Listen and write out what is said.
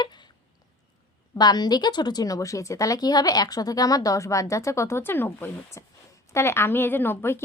বাম দিকে ছোট চিহ্ন বসিয়েছি। তাহলে কি হবে? 100 থেকে আমার 10 বাদ যাচ্ছে, কত হচ্ছে? 90 হচ্ছে। তাহলে আমি এই যে 90 কি